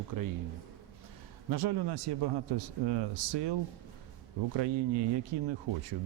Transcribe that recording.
Україні. На жаль, у нас є багато сил в Україні, які не хочуть.